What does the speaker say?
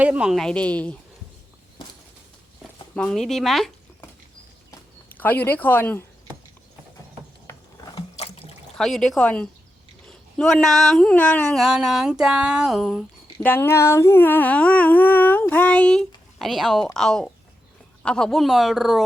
มองไหนดี มองนี้ดีไหม ขออยู่ด้วยคน ขออยู่ด้วยคน นวลนางนางนางเจ้า ดังเงา ไพ อันนี้เอาผักบุ้งมาโร